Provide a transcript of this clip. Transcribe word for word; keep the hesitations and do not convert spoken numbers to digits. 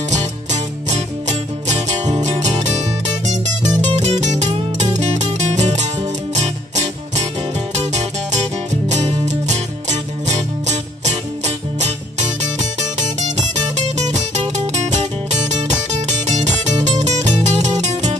(no speech)